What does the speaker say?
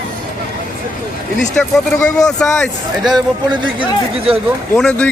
ইলিশটা কত কইব সাইজ? এটা 1.75 কেজি, 2 কেজি হইব। 1.75।